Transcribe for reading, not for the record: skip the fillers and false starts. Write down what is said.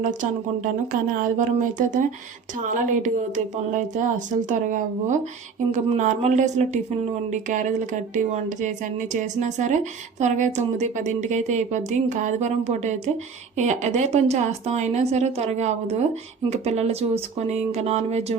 ఉండొచ్చు అనుకుంటాను. కానీ ఆదివారం అయితే చాలా లేటుగా అవుతాయి పనులు అయితే, అస్సలు త్వరగా అవ్వవు. ఇంకా నార్మల్ డేస్లో టిఫిన్లు వండి క్యారేజీలు కట్టి వంట చేసి అన్నీ చేసినా సరే త్వరగా 9-10ంటికి అయితే అయిపోద్ది. ఇంకా ఆదివారం పూట అయితే అదే పని చేస్తాం, అయినా సరే త్వరగా అవ్వదు. ఇంకా పిల్లలు చూసుకొని ఇంకా నాన్ వెజ్.